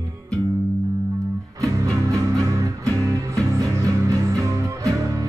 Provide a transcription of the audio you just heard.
(no speech)